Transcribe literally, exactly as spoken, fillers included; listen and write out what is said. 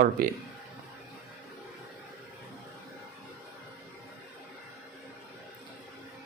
Orbit.